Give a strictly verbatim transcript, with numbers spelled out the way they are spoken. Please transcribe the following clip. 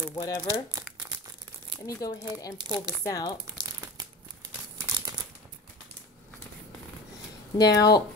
Or whatever. Let me go ahead and pull this out. Now,